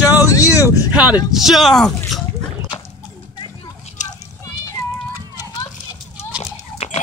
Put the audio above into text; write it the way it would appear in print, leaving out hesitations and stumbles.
Show you how to jump.